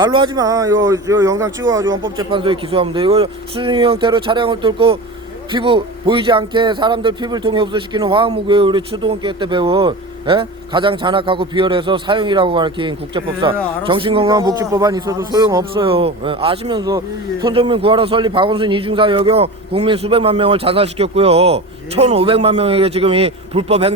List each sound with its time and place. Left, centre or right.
0.0 s a man's voice: centre